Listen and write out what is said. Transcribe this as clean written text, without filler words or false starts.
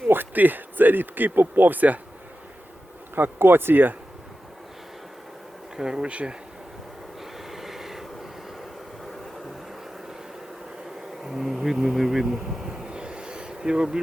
Ох ти, це рідкий попався. Акація. Короче. Ну, видно, не видно. І роблю.